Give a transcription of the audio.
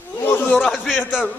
Ну, разве это?